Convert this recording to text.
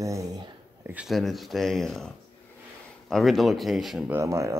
Extended stay. I read the location, but I might.